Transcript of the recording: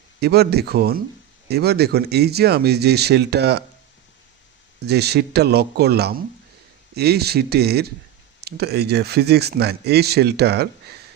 এবার দেখুন, এই যে আমি যে শিটটা লক করলাম, এই শিটের এই যে ফিজিক্স 9, এই শেলটার।